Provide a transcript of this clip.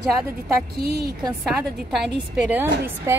De estar aqui, cansada de estar ali esperando, espera.